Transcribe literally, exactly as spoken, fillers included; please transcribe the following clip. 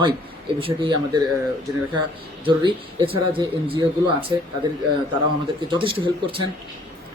নয়, এ বিষয়টি আমাদের জেনে রাখা জরুরি। এছাড়া যে এনজিওগুলো আছে তাদের তারাও আমাদেরকে যথেষ্ট হেল্প করছেন।